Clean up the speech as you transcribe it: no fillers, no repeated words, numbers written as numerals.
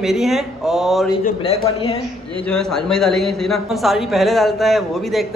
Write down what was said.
मेरी हैं और ये जो ब्लैक वाली है ये जो है सारिम भाई डालेंगे, सही ना। कौन सारी पहले डालता है वो भी देखते।